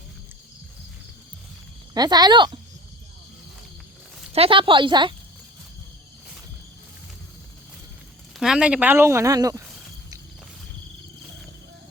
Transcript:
ไหนใส่ลูก ใส่ทับพ่ออยู่ไส งามได้จะไปเอาลงก่อนนั่นลูก